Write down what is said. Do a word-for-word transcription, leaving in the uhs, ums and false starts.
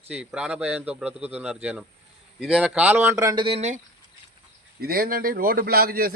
ప్రాణభయంతో బ్రతుకుతున్నారు జనం. ఇదైనా కాలువ అంటారండి దీన్ని? ఇదేంటండి, రోడ్డు బ్లాక్ చేసి.